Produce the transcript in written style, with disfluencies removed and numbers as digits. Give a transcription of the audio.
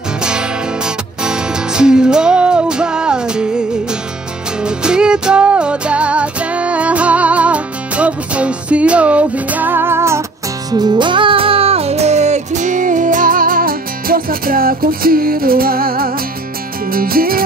Te louvarei sobre toda a terra, novo som se ouvirá, sua alegria, força pra continuar. Deus de